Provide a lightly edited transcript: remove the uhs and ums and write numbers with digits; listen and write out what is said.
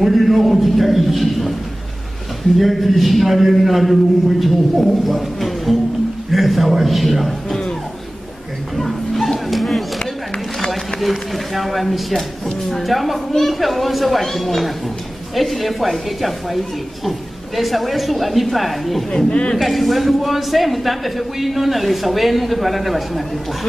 Muli no kucita ici. Ndeti ishina lyenu nalilumbwe Jehova, Lesa washila. Thank you. Mwacita ici cawamisha. Cawama ku muntu fye onse uwacimona. Ecilefwaika, ecafwaika ici. Lesa wesu amipale. Ubwikashi bwenu bonse mutampe fye bwino na Lesa wenu nge fyo balanda bashimapepo.